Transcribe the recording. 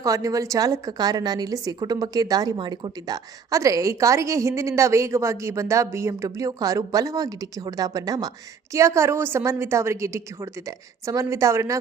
Carnival ಚಾಲಕ ಕಾರನ್ನ ನಿಲ್ಲಿಸಿ ಕುಟುಂಬಕ್ಕೆ ದಾರಿ ಮಾಡಿಕೊಟ್ಟಿದ್ದ. ಆದರೆ ಈ ಕಾರಿಗೆ ಹಿಂದಿನಿಂದ ವೇಗವಾಗಿ ಬಂದ BMW car ಬಲವಾಗಿ ಡಿಕ್ಕಿ ಹೊಡೆದ ಪರಿಣಾಮ ಕಿಯಾ ಕಾರು ಸಮನ್ವಿತಾ ಅವರಿಗೆ ಡಿಕ್ಕಿ ಹೊಡೆದಿದೆ. ಸಮನ್ವಿತಾ ಅವರನ್ನ